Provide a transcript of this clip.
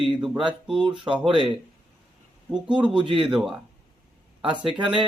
দুবরাজপুর শহরে পুকুর বুঝিয়ে দেওয়া, আর সেখানে।